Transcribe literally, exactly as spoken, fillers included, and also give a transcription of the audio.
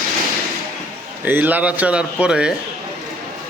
এই লাড়াচাড়ার পরে।